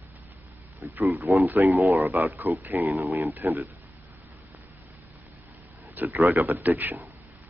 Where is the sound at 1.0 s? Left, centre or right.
Right.